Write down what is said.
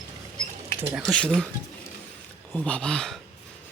তো দেখো শুধু, ও বাবা।